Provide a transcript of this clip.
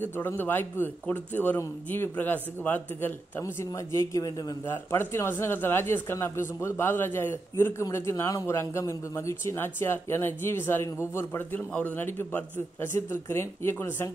தொடர்ந்து வாய்ப்பு கொடுத்து வரும் ஜி.வி. பிரகாஷுக்கு வாழ்த்துக்கள். தமிழ் சினிமா ஜெயிக்க வேண்டும் என்றார். படத்தின் வசனகர்த்தா ராஜேஷ் கண்ணா பேசும்போது, பாரதிராஜா இருக்கும் இடத்தில் நானும் ஒரு அங்கம் என்பது மகிழ்ச்சி. நாச்சியார் என ஜி.வி. சாரின் ஒவ்வொரு படத்திலும் அவரது நடிப்பை பார்த்து ரசித்திருக்கிறேன். இயக்குநர் சங்கர்.